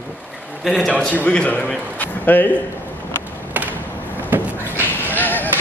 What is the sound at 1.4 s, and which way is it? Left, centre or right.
A man's voice, left.